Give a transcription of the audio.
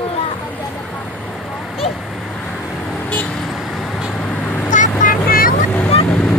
Ih. Kapal laut kan?